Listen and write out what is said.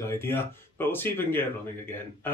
Idea, but we'll see if we can get it running again.